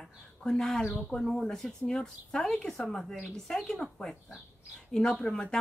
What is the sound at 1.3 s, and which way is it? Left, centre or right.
Speech, centre.